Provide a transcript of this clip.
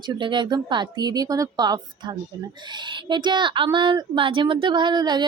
চুলটাকে একদম পাতিয়ে দিয়ে কোনো পাফ থাকবে না। এটা আমার মাঝে মধ্যে ভালো লাগে।